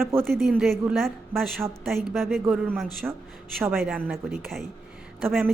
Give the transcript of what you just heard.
প্রতিদিন রেগুলার বা সাপ্তাহিকভাবে গরুর মাংস সবাই রান্না করি খাই। তবে আমি